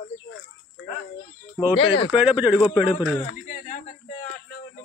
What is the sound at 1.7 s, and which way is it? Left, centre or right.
Speech, left.